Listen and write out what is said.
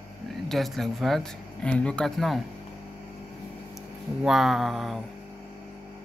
Just like that. And look at now. Wow.